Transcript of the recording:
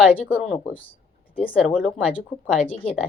काळजी करू नकोस. तिथे सर्व लोक माझी खूप काळजी घेत आहेत.